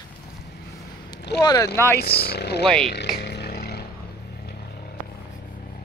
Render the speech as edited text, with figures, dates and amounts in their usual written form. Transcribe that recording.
What a nice lake.